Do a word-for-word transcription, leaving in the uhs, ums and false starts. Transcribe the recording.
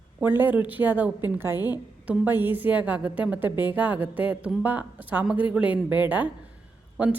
ಒಳ್ಳೆ ರುಚಿಯಾದ ಉಪ್ಪಿನಕಾಯಿ ತುಂಬ ಈಸಿಯಾಗಿ ಆಗುತ್ತೆ ಮತ್ತು ಬೇಗ ಆಗುತ್ತೆ. ತುಂಬ ಸಾಮಗ್ರಿಗಳೇನು ಬೇಡ. ಒಂದು.